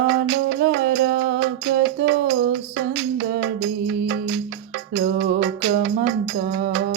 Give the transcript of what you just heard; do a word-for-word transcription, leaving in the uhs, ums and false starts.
రాకతో సందడి లోకమంతా.